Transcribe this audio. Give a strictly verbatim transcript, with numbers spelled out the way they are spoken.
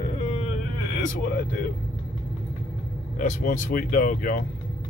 It's what I do. That's one sweet dog, y'all.